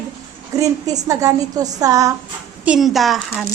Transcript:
Green peas na ganito sa tindahan.